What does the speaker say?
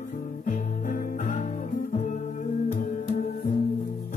Forget her hours.